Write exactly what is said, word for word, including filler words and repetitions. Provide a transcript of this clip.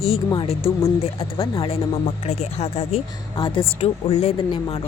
ಈಗ ಮಾಡಿದ್ದು ಮುಂದೆ ಅಥವಾ ನಾಳೆ ನಮ್ಮ ಮಕ್ಕಳಿಗೆ. ಹಾಗಾಗಿ ಆದಷ್ಟು ಒಳ್ಳೆಯದನ್ನೇ ಮಾಡೋಣ.